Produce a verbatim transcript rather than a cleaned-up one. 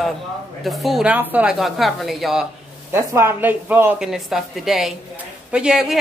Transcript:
The food, I don't feel like uncovering it, y'all. That's why I'm late vlogging and stuff today. But yeah, we